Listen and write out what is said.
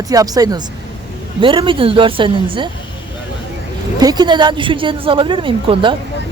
Yapsaydınız verir miydiniz 4 senenizi? Peki neden, düşüncenizi alabilir miyim bu konuda?